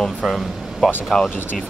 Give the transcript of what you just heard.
From Boston College's defense.